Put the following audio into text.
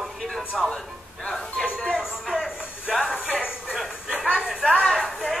Hidden talent. Yes, yes, yes. Yes, yes.